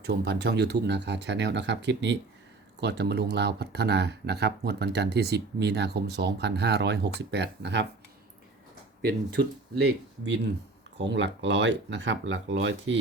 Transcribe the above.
ชมผ่านช่อง YouTube นาคาชาแนลนะครับ คลิปนี้ ก็จะมาลงลาวพัฒนานะครับงวดวันจันทร์ที่ 10 มีนาคม 2568 นะครับ เป็นชุดเลขวินของหลักร้อยนะครับ หลักร้อยที่